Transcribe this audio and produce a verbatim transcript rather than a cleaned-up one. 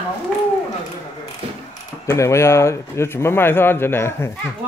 Cái này bây giờ有准备卖是吧？真的。